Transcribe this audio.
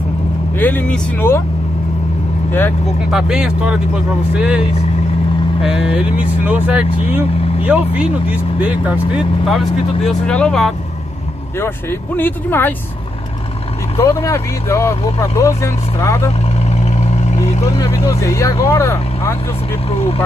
Ele me ensinou, certo? Vou contar bem a história depois pra vocês. Ele me ensinou certinho e eu vi no disco dele que tava escrito Deus seja louvado. Eu achei bonito demais. E toda a minha vida, ó, vou para 12 anos de estrada e toda a minha vida eu usei. E agora, antes de eu subir pro